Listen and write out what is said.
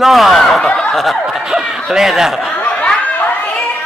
No. Later.